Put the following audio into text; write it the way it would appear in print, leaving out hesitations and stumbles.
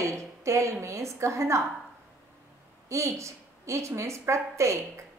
Tell means कहना. Each, each means प्रत्येक.